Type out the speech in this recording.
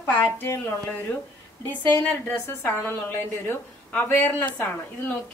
പാറ്റേണിലുള്ള ഒരു designer dresses ആണെന്നുള്ളതിന്റെ ഒരു awareness ആണ്. ഇത് നോക്കി.